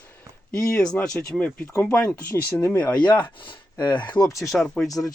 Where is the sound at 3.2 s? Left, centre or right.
Left.